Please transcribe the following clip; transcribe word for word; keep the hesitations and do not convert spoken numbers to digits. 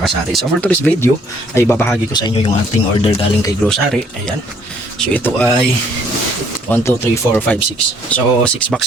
Kasari. So for today's video ay babahagi ko sa inyo yung ating order galing kay Grocery. Ayan. So ito ay one, two, three, four, five, six. So six box.